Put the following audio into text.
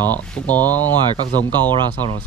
Đó, cũng có ngoài các giống cau ra sau nó.